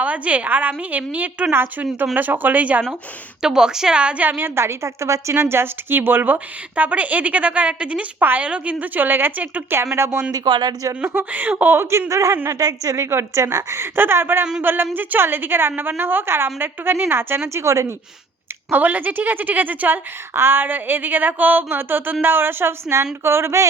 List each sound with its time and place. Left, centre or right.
0.0 s a woman's voice: right
3.4 s a woman's voice: centre
4.3 s a woman's voice: right
10.3 s speech: right
11.1 s a woman's voice: right
11.9 s speech: right
12.5 s speech: right
13.1 s a woman's voice: right
18.7 s a woman's voice: right